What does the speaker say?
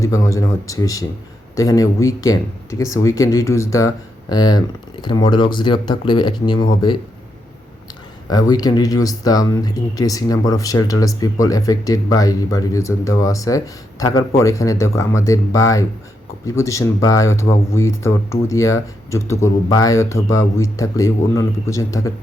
ভাঙার জন্য হচ্ছে বেশি। তো এখানে we can, ঠিক আছে, we can reduce the, এখানে মডাল অক্সিলারি থাকলে একই নিয়মে হবে। We can reduce the increasing number of shelterless people affected by river erosion দেওয়া আছে। থাকার পর এখানে দেখো, আমাদের by preposition, by অথবা উইথ অথবা টু দিয়া যুক্ত করব। বাই অথবা উইথ থাকলে, অন্যান্য প্রিপোজিশন থাকলে।